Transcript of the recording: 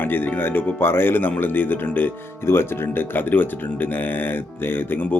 ചെയ്തിരിക്കുന്നത്. അതിന്റെ ഒപ്പം പറയിൽ നമ്മൾ എന്ത് ചെയ്തിട്ടുണ്ട്, ഇത് വച്ചിട്ടുണ്ട്, കതിര് വെച്ചിട്ടുണ്ട്, തെങ്ങും.